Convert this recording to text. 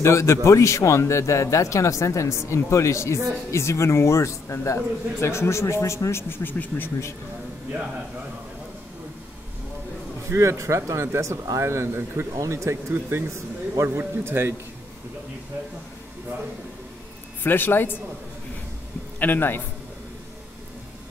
The Polish one, that kind of sentence in Polish is even worse than that. It's like shmush, shmush, shmush, shmush, shmush, shmush, shmush, shmush. If you were trapped on a desert island and could only take two things, what would you take? Flashlight and a knife.